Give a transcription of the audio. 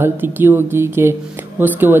गलती की होगी कि उसके।